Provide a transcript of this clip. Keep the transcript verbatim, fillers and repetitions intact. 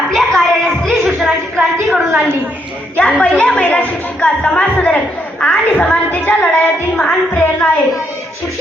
आपल्या कार्याने स्त्री शिक्षणाची क्रांती घडवून आणली. या पहिल्या महिला शिक्षिका, समाजसुधारक आणि समानतेच्या लढाईतील महान प्रेरणा आहे. शिक्षण.